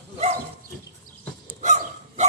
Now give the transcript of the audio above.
(no speech)